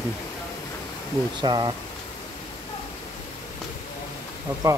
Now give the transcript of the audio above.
บูชา แล้วก็